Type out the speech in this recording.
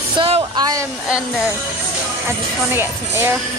So I am in the, I just want to get some air.